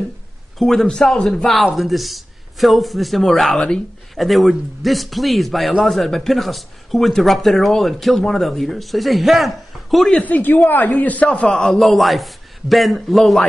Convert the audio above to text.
Who were themselves involved in this filth, this immorality, and they were displeased by Elazar, by Pinchas, who interrupted it all and killed one of their leaders. So they say, hey, who do you think you are? You yourself are a low life, Ben low life.